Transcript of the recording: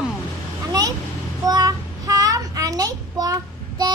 អានេះពណ៌ហមអានេះពណ៌។